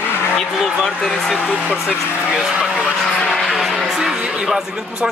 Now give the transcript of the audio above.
E de louvar terem sido tudo parceiros portugueses, pá, que eu acho que foi uma coisa. Sim, e basicamente começaram.